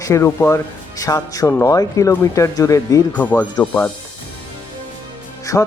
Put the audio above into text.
উপর 709 কিলোমিটার জুড়ে দীর্ঘ বজ্রপাত।